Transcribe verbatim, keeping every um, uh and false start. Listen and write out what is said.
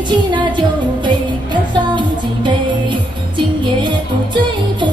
起那酒杯，干上几杯，今夜不醉不。